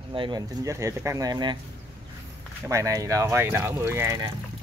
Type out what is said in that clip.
Đây mình xin giới thiệu cho các anh em nha. Cái bài này là vầy nở 10 ngày nè.